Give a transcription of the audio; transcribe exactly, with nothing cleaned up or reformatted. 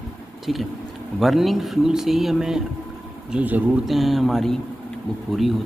ठीक है, burning fuel से ही हमें जो ज़रूरतें हैं हमारी वो पूरी होती।